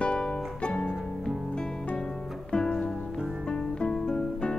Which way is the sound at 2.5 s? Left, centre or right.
Centre.